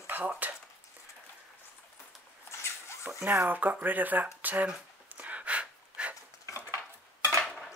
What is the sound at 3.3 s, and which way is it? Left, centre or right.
Speech, right.